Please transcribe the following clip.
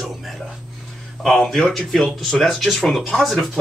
So meta. The electric field, so that's just from the positive plate.